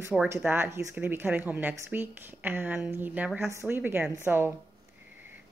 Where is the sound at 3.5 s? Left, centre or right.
Right.